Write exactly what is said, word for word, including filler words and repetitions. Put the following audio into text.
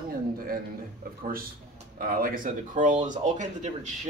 And, and of course, uh, like I said, the Krull is all kinds of different shapes.